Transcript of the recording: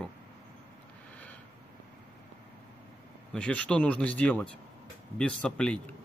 Значит, что нужно сделать без соплей?